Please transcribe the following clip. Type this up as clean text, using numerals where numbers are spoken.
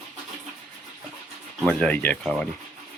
મજા આવી જાય ખાવાની.